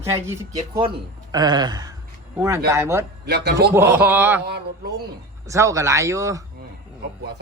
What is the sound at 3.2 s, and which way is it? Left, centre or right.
Speech, right.